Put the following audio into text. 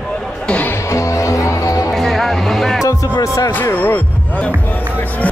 Some superstars here, bro.